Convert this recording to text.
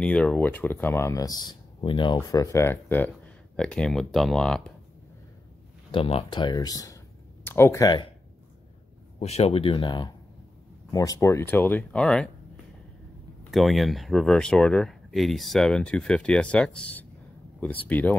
Neither of which would have come on this. We know for a fact that that came with Dunlop tires. Okay, what shall we do now? More sport utility. All right. Going in reverse order, 87 250SX with a Speedo.